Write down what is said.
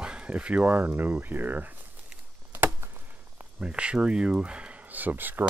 If you are new here, make sure you subscribe.